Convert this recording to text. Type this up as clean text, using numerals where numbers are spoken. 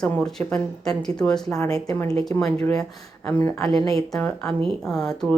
समोरचे पण त्यांची तुळस लहान आहे, ते म्हणले की मंजुळ्या आले नाही तर आम्ही तुळस.